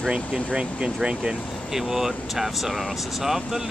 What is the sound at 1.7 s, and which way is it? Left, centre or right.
Speech, centre.